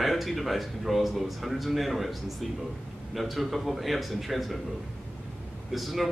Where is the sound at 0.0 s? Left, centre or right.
Centre.